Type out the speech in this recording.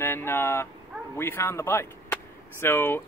Then we found the bike. So